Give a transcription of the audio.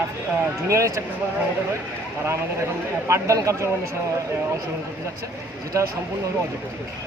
Junior instructor পদে promoted হয়ে তারা আমাদের এখন পাঠদান কার্যক্রমে অংশগ্রহণ করতে যাচ্ছে, যেটা সম্পূর্ণভাবে অযৌক্তিক।